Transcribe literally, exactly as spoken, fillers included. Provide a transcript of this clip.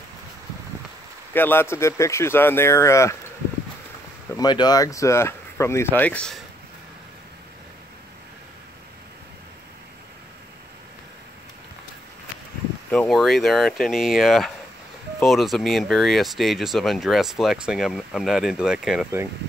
Got lots of good pictures on there uh, of my dogs uh, from these hikes. Don't worry, there aren't any uh, photos of me in various stages of undress flexing. I'm, I'm not into that kind of thing.